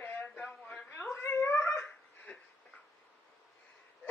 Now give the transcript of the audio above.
Amor, meu Deus.